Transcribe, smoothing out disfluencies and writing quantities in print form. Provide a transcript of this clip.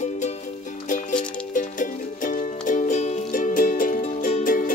(no speech)